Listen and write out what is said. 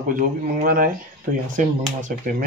आपको जो भी मंगवाना है तो यहाँ से मंगवा सकते हैं।